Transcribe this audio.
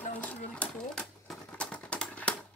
That was really cool.